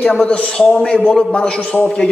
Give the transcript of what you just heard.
Kamida somiy bo'lib mana shu savobga.